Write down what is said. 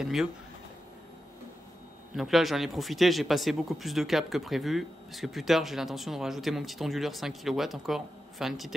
Mieux. Donc là, j'en ai profité, j'ai passé beaucoup plus de câbles que prévu, parce que plus tard, j'ai l'intention de rajouter mon petit onduleur 5 kW encore, faire une petite